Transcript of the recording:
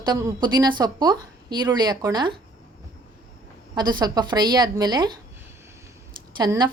ಪುದೀನ ಸೊಪ್ಪು, ಈರುಳ್ಳಿ ಹಾಕೋಣ. ಅದು ಸ್ವಲ್ಪ ಫ್ರೈ ಆದಮೇಲೆ ಚೆನ್ನಾಗಿ.